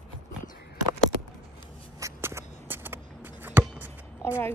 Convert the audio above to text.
Alright.